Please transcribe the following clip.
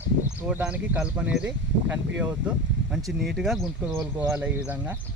చూడడానికి కలుపు అనేది కనిపించవద్దు. మంచి నీట్గా గుంటక తోలుకోవాలి ఈ విధంగా.